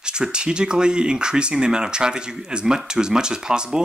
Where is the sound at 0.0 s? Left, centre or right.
Right.